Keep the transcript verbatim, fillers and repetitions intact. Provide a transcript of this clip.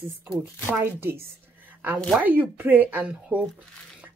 Is good. Try this. And while you pray and hope.